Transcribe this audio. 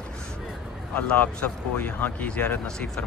अल्लाह आप सबको यहाँ की ज़ियारत नसीब।